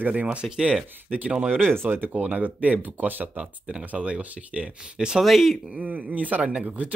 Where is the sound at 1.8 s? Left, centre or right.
Right.